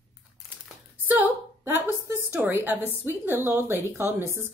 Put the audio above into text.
So that was the story of a sweet little old lady called Mrs.